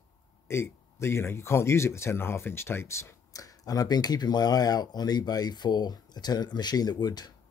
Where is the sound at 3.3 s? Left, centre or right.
Left.